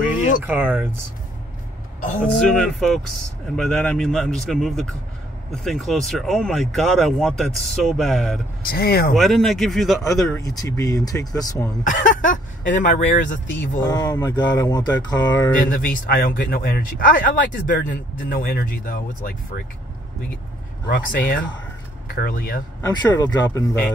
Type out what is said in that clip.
Radiant cards. Oh. Let's zoom in, folks. And by that I mean I'm just going to move the thing closer. Oh my god, I want that so bad. Damn. Why didn't I give you the other ETB and take this one? And then my rare is a Thievul. Oh my god, I want that card. Then the Beast, I don't get no energy. I like this better than no energy, though. It's like, frick. We get Roxanne, Kirlia. I'm sure it'll drop in value.